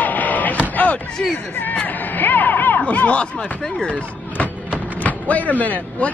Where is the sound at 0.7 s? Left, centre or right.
Left.